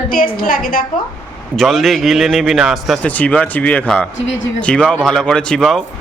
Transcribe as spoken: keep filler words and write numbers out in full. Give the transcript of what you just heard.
Test লাগে দেখো। জল দিয়ে গিলে নিবি না, আস্তে আস্তে চিবা, চিবিয়ে খা। চিবিয়ে চিবিয়ে। চিবাও, ভালো করে চিবাও।